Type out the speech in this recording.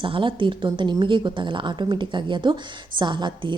ಸಾಲ ತೀರ್ತು ಅಂತ ನಿಮಗೆ ಗೊತ್ತಾಗಲ್ಲ, ಆಟೋಮೆಟಿಕ್ಕಾಗಿ ಅದು ಸಾಲ.